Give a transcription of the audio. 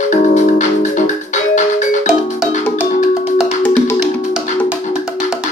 (no speech)